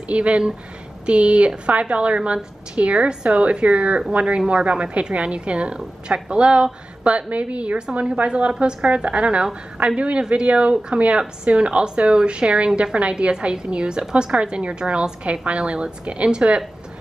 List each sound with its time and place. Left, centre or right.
0.1 s speech: right